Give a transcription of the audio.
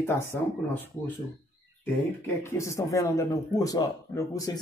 Limitação que o nosso curso tem, porque aqui vocês estão vendo onde é meu curso, ó, meu curso é